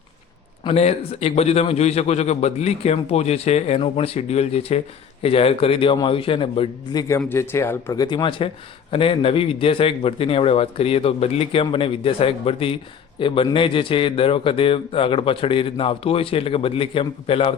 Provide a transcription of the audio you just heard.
અને એક બાજુ તમે જોઈ શકો છો કે બદલી કેમ્પો જે છે એનું પણ શેડ્યુલ જે છે એ જાહેર કરી દેવામાં આવ્યું છે અને બદલી કેમ્પ જે છે હાલ પ્રગતિમાં છે. અને નવી વિદ્યા સહાયક ભરતીની આપણે વાત કરીએ તો બદલી કેમ્પ અને વિદ્યા સહાયક ભરતી એ બંને જે છે એ દર વખતે આગળ પાછળ એ રીતના આવતું હોય છે, એટલે કે બદલી કેમ્પ પહેલાં.